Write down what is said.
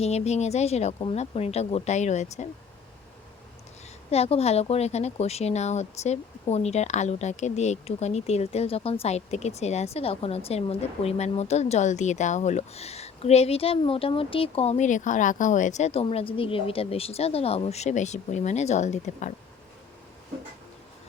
ভেঙে ভেঙে যায় সেরকম না, পনিরটা গোটাই রয়েছে। দেখো ভালো করে এখানে কষিয়ে নেওয়া হচ্ছে পনির আর আলুটাকে। দিয়ে একটুখানি তেল তেল যখন সাইড থেকে ছেড়ে আসে তখন হচ্ছে এর মধ্যে পরিমাণ মতো জল দিয়ে দেওয়া হলো। গ্রেভিটা মোটামুটি কমই রাখা হয়েছে, তোমরা যদি গ্রেভিটা বেশি চাও তাহলে অবশ্যই বেশি পরিমাণে জল দিতে পারো।